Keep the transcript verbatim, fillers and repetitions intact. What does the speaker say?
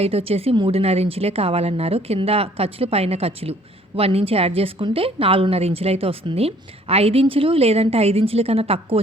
Height వచ్చేసి మూడున్నర ఇంచులే కావాలన్నారు. కింద ఖర్చులు పైన ఖర్చులు one inch add చేసుకుంటే నాలుగున్నర ఇంచులు అయితే వస్తుంది. ఐదు ఇంచులు లేదంటే ఐదు ఇంచుల కన్నా తక్కువ.